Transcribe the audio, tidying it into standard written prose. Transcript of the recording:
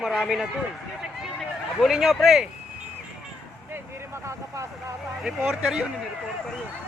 Marami na dun. Habulin nyo, pre. Hindi rin makakapasok ata. Reporter yun, hindi reporter yun.